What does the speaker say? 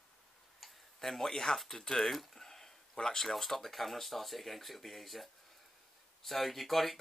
Then what you have to do, well actually I'll stop the camera and start it again because it'll be easier. So you've got it.